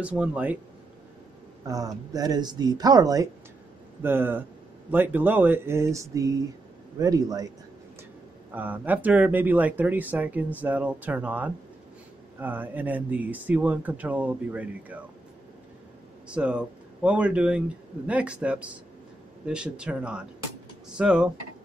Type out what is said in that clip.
One light. That is the power light. The light below it is the ready light. After maybe like 30 seconds, that'll turn on, and then the C1 controller will be ready to go. So while we're doing the next steps, this should turn on. So